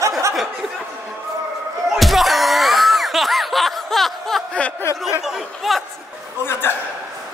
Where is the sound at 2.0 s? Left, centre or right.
Centre.